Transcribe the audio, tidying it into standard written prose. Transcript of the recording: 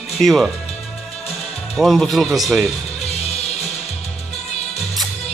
Пиво. Вон бутылка стоит.